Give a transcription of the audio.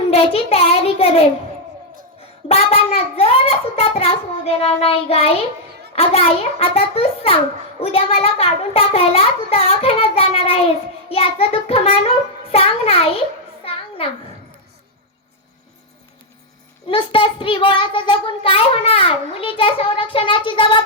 हुंड्याची तयारी करेल. बाबांना जरा सुद्धा त्रास होऊ देणार नाही. गाई, अगं आई, आता तूच सांग, उद्या मला काढून टाकायला तू दवाखान्यात जाणार आहेस, याचं दुःख मानू? सांग ना आई, सांग ना. नुसतं स्त्री बोळाचं जगून काय होणार? मुलीच्या संरक्षणाची जबाबदारी.